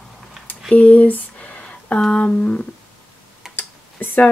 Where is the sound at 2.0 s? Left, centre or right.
Left.